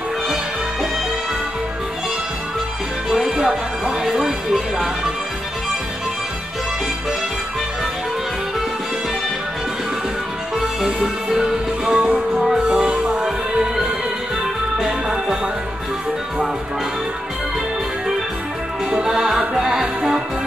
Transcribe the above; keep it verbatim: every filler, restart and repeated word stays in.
ผู้ใดเกี่ยวกันขอให้รวยปีนี้ล่ะ ไม่สิ้นซื้อขอคอยต่อไป แม้มันจะไม่ถึงความหวัง กุหลาบแดงเจ้า